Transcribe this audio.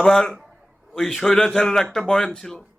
আবার ওই স্বৈরাচারের একটা বয়ান ছিল।